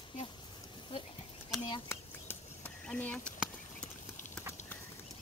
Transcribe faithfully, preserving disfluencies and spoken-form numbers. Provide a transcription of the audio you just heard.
Here. Wait. In there. In there.